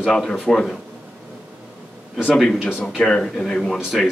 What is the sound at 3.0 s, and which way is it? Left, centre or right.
Speech, centre.